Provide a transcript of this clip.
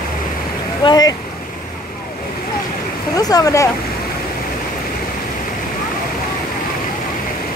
Wait. So this over there.